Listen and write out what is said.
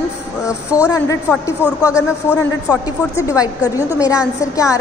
444 को अगर मैं 444 से डिवाइड कर रही हूँ तो मेरा आंसर क्या आ रहा है?